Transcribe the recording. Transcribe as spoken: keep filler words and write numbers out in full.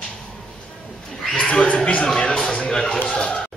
Müsst ihr mal zu bissel, Mädels, da sind gerade groß.